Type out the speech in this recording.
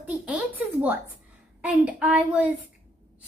The answers was, and I was.